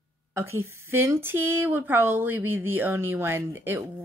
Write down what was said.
Okay, Finty would probably be the only one. It